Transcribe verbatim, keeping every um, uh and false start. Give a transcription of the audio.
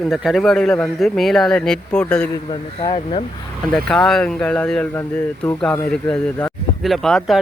இந்த கருவாடுகளை வந்து மேலால் நெட் போட்டதுக்கு வந்து காரணம் அந்த காகங்கள் அதுகள் வந்து தூக்காமல் இருக்கிறது தான். இதில் பார்த்தாலே.